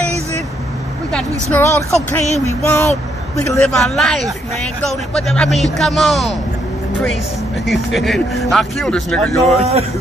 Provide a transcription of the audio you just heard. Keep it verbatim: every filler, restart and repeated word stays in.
Crazy. We got to snort all the cocaine we want. We can live our life, man. Go to, but I mean, come on, priest. He said, I killed this nigga, yours.